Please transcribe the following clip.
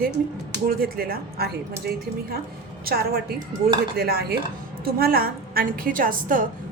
मी गूळ घेतलेला आहे, म्हणजे इथे मी हा 4 वाटी गूळ घेतलेला आहे. तुम्हाला आणखी जास्त